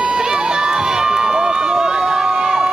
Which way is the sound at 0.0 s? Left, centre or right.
Centre.